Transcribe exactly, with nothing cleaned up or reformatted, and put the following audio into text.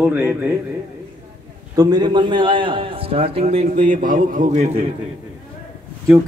रहे थे तो मेरे मन में आया, स्टार्टिंग में इनको ये भावुक हो गए थे क्योंकि।